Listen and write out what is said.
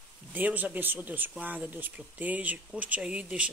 Deus abençoe, Deus guarda, Deus protege. Curte aí, deixa.